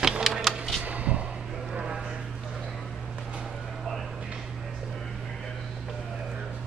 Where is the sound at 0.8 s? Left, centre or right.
Right.